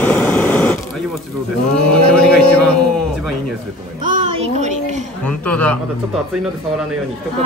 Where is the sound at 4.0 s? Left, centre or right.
Right.